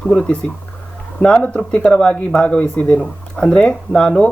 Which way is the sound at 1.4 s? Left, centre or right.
Left.